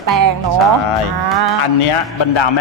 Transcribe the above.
แปลงเนาะ ใช่ อันเนี้ยบรรดา